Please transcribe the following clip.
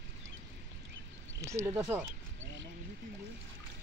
তিনটে দশ।